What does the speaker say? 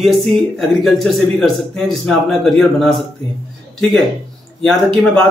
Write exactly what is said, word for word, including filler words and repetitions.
B S C agriculture से भी कर सकते हैं, जिसमें अपना करियर बना सकते हैं। ठीक है, यहाँ तक कि मैं बात।